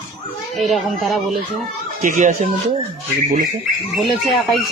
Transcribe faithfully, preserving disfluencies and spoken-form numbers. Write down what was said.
এইরকম তারা বলেছে। কে কে আছে এর মধ্যে যদি বলেছে? বলেছে একাই।